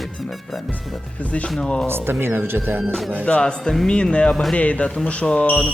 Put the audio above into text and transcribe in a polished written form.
Як це правильно сказати, фізичного. Стаміна в GTA називається. Да, стаміни, апгрейда, тому що.